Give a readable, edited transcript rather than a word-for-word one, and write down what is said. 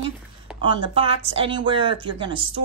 On the box anywhere if you're going to store.